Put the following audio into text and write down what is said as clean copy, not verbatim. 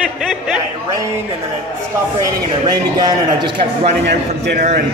Yeah, it rained and then it stopped raining and it rained again and I just kept running out from dinner and.